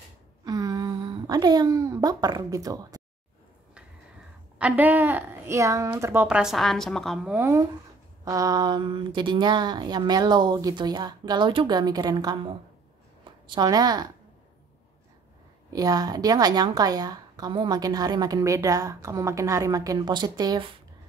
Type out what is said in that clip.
Ada yang baper gitu. Ada yang terbawa perasaan sama kamu, jadinya ya mellow gitu ya, galau juga mikirin kamu. Soalnya ya dia nggak nyangka ya, kamu makin hari makin beda, kamu makin hari makin positif.